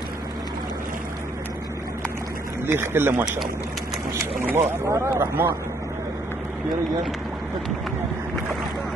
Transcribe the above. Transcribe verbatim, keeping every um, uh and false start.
الليخ كله ما شاء الله ما شاء الله تبارك الرحمن. يا رجال.